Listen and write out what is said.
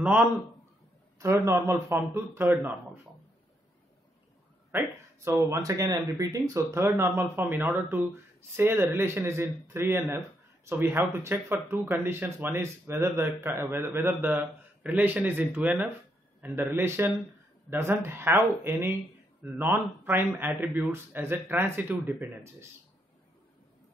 Non third normal form to third normal form, right? So once again I am repeating. So third normal form, in order to say the relation is in 3NF, so we have to check for two conditions. One is whether the relation is in 2NF and the relation doesn't have any non-prime attributes as a transitive dependencies.